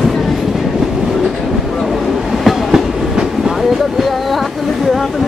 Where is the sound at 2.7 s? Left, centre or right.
Centre.